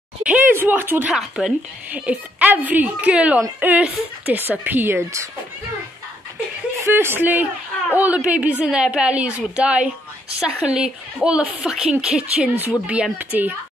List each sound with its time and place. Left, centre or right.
0.2 s a sound: right
0.5 s speech: right
1.1 s a woman's voice: centre
1.9 s a woman's voice: right
6.9 s a woman's voice: right; by 12.2 s centre
12.2 s a woman's voice: right
13.3 s a woman's voice: right